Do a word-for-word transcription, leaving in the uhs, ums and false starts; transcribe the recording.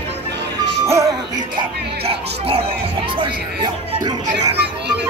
Where be Captain Jack Sparrow and the treasure, you bilge rat?